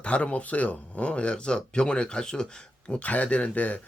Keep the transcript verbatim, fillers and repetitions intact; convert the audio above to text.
다름없어요. 어, 그래서 병원에 갈 수 가야 되는데.